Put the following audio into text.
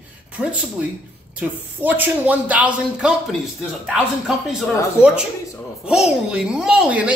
Principally to Fortune 1,000 companies. There's 1,000 companies that are a Fortune? Companies? Oh, Holy moly! And